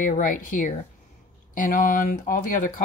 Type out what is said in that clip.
Right here. And on all the other